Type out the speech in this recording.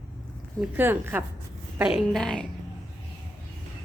มีเครื่องขับไปเองได้